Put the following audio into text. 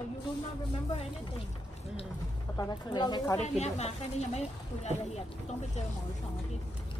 You will not remember anything. เพราะตอนนั้นเคย เรา ให้เขาได้กิน แค่เนี้ยมาแค่นี้ยังไม่คุยรายละเอียดต้องไปเจอหมอ2 อาทิตย์.